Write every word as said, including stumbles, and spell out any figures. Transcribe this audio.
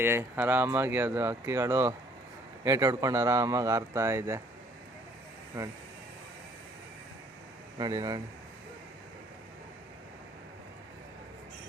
ಆರಾಮಾಗಿ ಅದು ಹಕ್ಕಿಗಳು ಏಟ್ ಹೊಡ್ಕೊಂಡು ಆರಾಮಾಗಿ ಹಾರ್ತಾ ಇದೆ. ನೋಡಿ ನೋಡಿ ನೋಡಿ.